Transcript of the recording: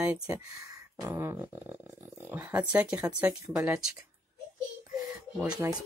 От всяких болячек можно.